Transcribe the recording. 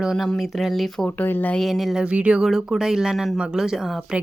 ನಮ್ಮ ಇದರಲ್ಲಿ ಫೋಟೋ ಇಲ್ಲ, ಏನಿಲ್ಲ, ವೀಡಿಯೋಗಳು ಕೂಡ ಇಲ್ಲ. ನನ್ನ ಮಗಳು.